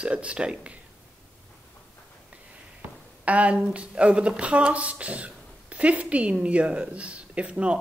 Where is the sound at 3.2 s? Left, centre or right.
Right.